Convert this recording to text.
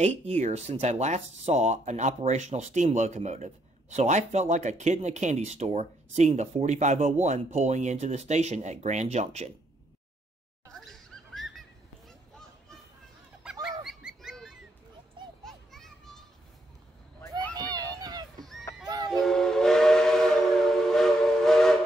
8 years since I last saw an operational steam locomotive, so I felt like a kid in a candy store seeing the 4501 pulling into the station at Grand Junction.